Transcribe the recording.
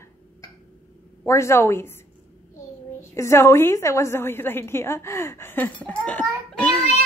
Or Zoe's? Zoe's? It was Zoe's idea.